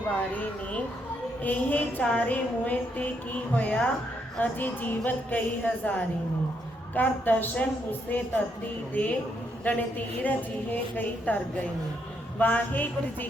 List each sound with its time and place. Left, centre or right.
0.2 s a woman's voice: centre
12.4 s a woman's voice: left